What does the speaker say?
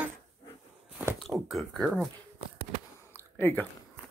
Oh, good girl. There you go.